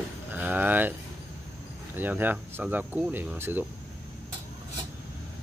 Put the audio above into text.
Đấy. Anh em thấy không? Săn dao cũ để mà sử dụng.